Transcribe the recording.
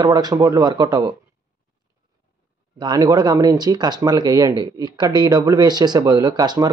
Production బోర్డులు work out అవ్వవు. దాన్ని కూడా గమనించి కస్టమర్లకు వేయండి. ఇక్కడ ఈ డబ్బులు వేస్ట్ చేసే బదులు కస్టమర్.